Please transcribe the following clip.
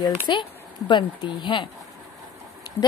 से बनती हैं।